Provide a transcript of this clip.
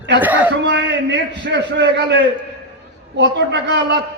একটা সময় নেট শেষ হয়ে গেলে কত টাকা লাগতো।